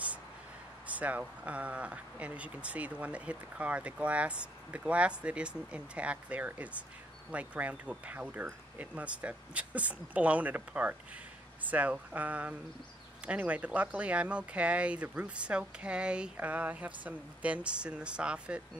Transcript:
So, and as you can see, the one that hit the car, the glass that isn't intact there is like ground to a powder. It must have just blown it apart. So, anyway, but luckily I'm okay. The roof's okay. I have some dents in the soffit.